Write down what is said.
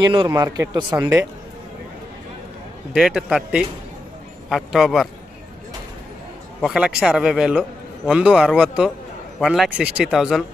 Yemmiganur market Sunday, date 30 October. 1,60,000, 160, 1,60,000.